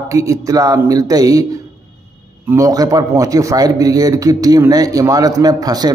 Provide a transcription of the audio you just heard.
की इत्तला मिलते ही मौके पर पहुंची फायर ब्रिगेड की टीम ने इमारत में फंसे।